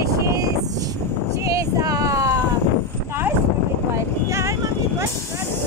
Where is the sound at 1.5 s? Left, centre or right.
Right.